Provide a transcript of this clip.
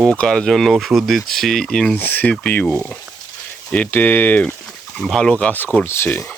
পোকার জন্য ওষুধ দিচ্ছি ইনসিপিও, এতে ভালো কাজ করছে।